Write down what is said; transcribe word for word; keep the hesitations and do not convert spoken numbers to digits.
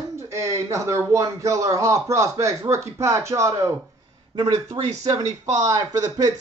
Another one-color Hot Prospects rookie patch auto. Number to three seventy-five for the Pittsburgh.